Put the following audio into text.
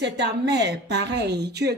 C'est ta mère, pareil. Tu es